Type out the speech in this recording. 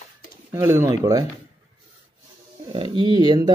നിങ്ങളിത് നോക്കിക്കോളേ. ഈ എന്താ.